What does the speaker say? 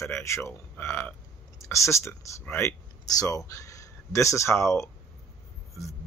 Financial assistance, right? So this is how.